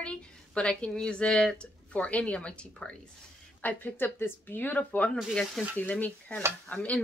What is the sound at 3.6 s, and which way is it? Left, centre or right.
Speech, left.